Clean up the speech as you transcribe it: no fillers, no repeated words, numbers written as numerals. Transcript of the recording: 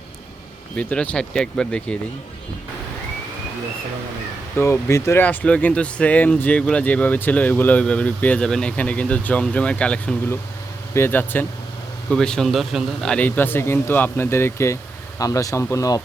ভিতরের সাইডটা একবার দেখিয়ে দিই। তো ভিতরে আসলেও কিন্তু সেম যেগুলো যেভাবে ছিল এগুলো ওইভাবে পেয়ে যাবেন। এখানে কিন্তু জমজমের কালেকশনগুলো পেয়ে যাচ্ছেন, খুবই সুন্দর সুন্দর। আর এই পাশে কিন্তু আপনাদেরকে আমরা সম্পূর্ণ।